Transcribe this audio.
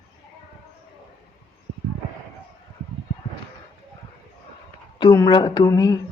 তুমি।